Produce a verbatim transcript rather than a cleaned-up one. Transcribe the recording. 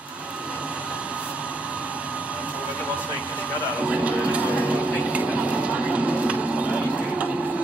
Jag såg att det var svengelska där.